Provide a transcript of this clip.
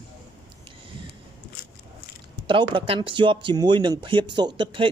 ត្រូវប្រកាន់ភ្ជាប់ជាមួយនឹងភាពសុទិដ្ឋិ។